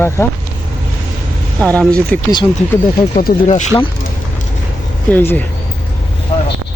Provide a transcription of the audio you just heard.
রাখা। আর আমি যদি পিছন থেকে দেখাই কত দূরে আসলাম, এই যে।